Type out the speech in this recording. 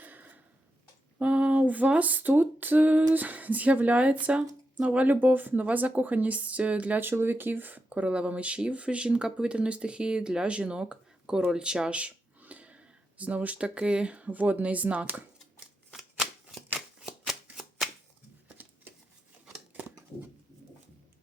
У вас тут з'являється нова любов, нова закоханість для чоловіків, королева мечів, жінка повітряної стихії, для жінок король чаш. Знову ж таки, водний знак.